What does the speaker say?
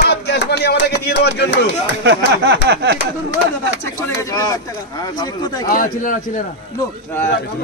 Cash মানি আমাদেরকে দিয়ে দেওয়ার জন্য। চেক চলে গেছে 1.5 লাখ টাকা। চেক কোথায়? চিলেরা।